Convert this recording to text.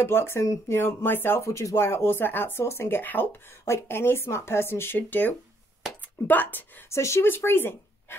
Blocks and, you know, myself, which is why I also outsource and get help like any smart person should do. But so she was freezing.